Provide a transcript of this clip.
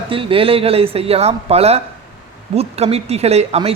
வேலைகளை செய்யலாம். பல பூத் கமிட்டிகளை.